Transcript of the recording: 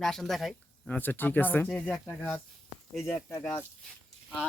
আসেন দেখাই। আচ্ছা ঠিক আছে। এই যে একটা গাছ, এই যে একটা গাছ।